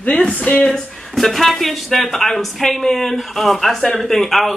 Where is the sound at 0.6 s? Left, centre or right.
Centre.